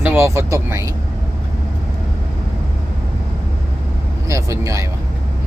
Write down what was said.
นึกว่าฝนตกไหม เนี่ยฝนหย่อยวะ